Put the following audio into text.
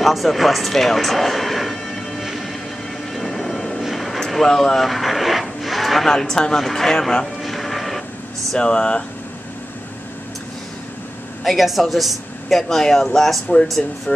Also, quest failed. Well, I'm out of time on the camera, so, I guess I'll just get my last words in for